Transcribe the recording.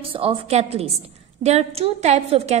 Of catalyst. There are two types of